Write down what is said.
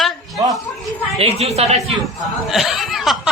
एक जीव सदाशिव.